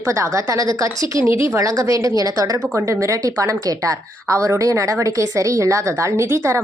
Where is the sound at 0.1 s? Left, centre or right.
Right.